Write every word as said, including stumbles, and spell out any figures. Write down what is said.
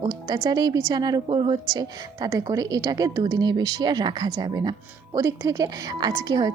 অত্যাচার এই বিছানার উপর হচ্ছে, তাতে করে এটাকে দুদিনের বেশি আর রাখা যাবে না। ওদিক থেকে আজকে হয়তো।